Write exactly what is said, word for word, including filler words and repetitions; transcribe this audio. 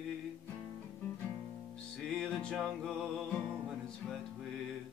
See the jungle when it's wet with.